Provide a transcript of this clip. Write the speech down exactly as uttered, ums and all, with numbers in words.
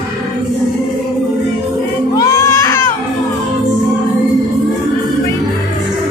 Wow!